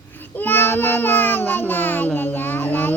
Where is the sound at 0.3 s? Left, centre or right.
Left.